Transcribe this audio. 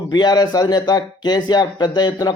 BRS అధినేత కేసీఆర్ పెద్ద ఎత్తున.